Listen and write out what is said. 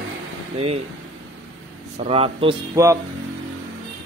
Ini 100 box.